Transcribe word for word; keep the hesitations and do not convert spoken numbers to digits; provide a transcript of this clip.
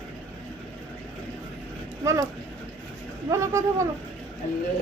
বলো বলো, কথা বলো।